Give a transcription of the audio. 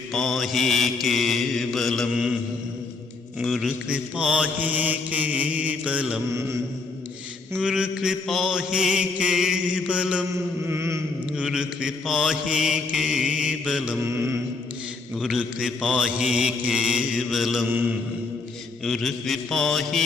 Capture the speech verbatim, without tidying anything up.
कृपा ही केवलम, गुरु कृपा ही केवलम, गुरु कृपा ही केवलम, गुरु कृपा ही केवलम, गुरु कृपा ही केवलम, गुरु कृपा ही।